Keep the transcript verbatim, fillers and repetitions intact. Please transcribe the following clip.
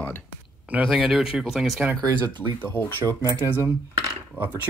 Another thing I do, which people think is kind of crazy, is delete the whole choke mechanism. Uh, for